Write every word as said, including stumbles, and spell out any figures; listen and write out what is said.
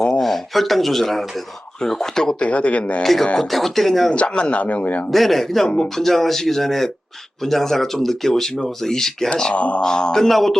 혈당 조절하는데도. 그러니까 그때그때 해야 되겠네. 그러니까 그때 그때 그냥 짬만 나면 그냥. 네네, 그냥 뭐 음. 분장하시기 전에 분장사가 좀 늦게 오시면 그래서 스무 개 하시고 아. 끝나고 또.